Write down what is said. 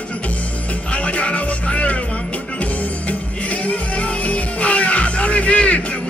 Abanyala bokaewe wangudu. Fire, Deriki.